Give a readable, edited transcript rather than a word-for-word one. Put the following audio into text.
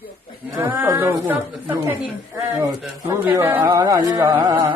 또 누구, 석현이. 둘이요. 아, 아니다.